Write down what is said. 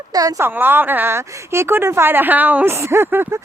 เดินสองรอบนะคะ He couldn't find the house.